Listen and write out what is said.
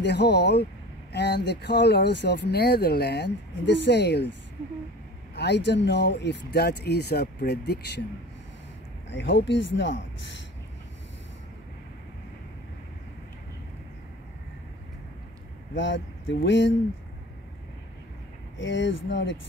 The hull and the colors of Netherlands in the sails. I don't know if that is a prediction. I hope it's not. But the wind is not